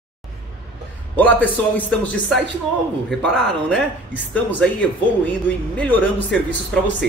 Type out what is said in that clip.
Olá pessoal, estamos de site novo, repararam, né? Estamos aí evoluindo e melhorando os serviços para vocês.